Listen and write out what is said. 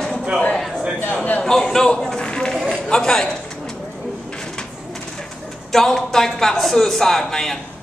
No. No. Oh, no. Okay. Don't think about suicide, man.